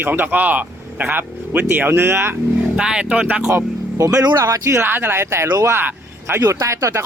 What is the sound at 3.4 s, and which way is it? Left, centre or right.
Speech, right.